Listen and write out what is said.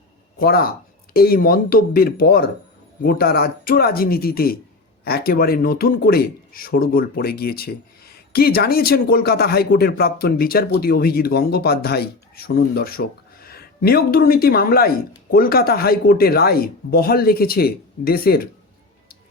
করা এই মন্তব্যের পর গোটা রাজ্য রাজনীতিতে একেবারে নতুন করে শোরগোল পড়ে গিয়েছে। কি জানিয়েছেন কলকাতা হাইকোর্টের প্রাক্তন বিচারপতি অভিজিৎ গঙ্গোপাধ্যায়, শুনুন দর্শক। নিয়োগ দুর্নীতি মামলায় কলকাতা হাইকোর্টের রায় বহাল রেখেছে দেশের।